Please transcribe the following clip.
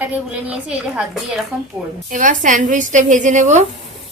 আগে গুলে নিয়েছি, এই যে হাত দিয়ে এরকম পড়বে। এবার স্যান্ডউইচটা ভেজে নেব।